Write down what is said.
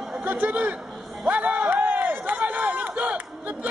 On continue. Voilà. Ça va, les pieds. Les pieds.